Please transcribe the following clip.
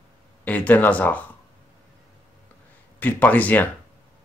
Et Eden Hazard. Puis le Parisien.